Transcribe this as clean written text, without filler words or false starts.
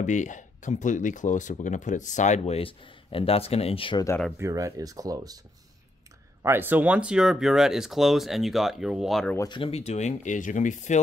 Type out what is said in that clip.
Be completely closed, so we're going to put it sideways, and that's going to ensure that our burette is closed. All right, so once your burette is closed and you got your water, what you're going to be doing is you're going to be